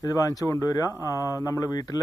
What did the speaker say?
ഇത് വാങ്ങിച്ചു കൊണ്ടുവരിക. നമ്മൾ വീട്ടിൽ.